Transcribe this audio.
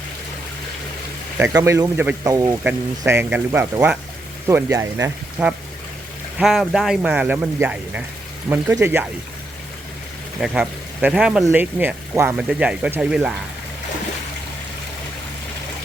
แต่ก็ไม่รู้มันจะไปโตกันแซงกันหรือเปล่า แต่ว่าส่วนใหญ่นะ ถ้าได้มาแล้วมันใหญ่นะ มันก็จะใหญ่ นะครับ แต่ถ้ามันเล็กเนี่ยกว่ามันจะใหญ่ก็ใช้เวลา